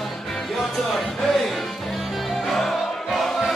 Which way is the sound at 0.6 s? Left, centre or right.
Centre.